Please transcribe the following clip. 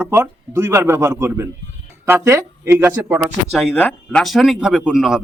পর দুইবার ব্যবহার করবেন, তাতে এই গাছের পটাশের চাহিদা রাসায়নিকভাবে পূর্ণ হবে।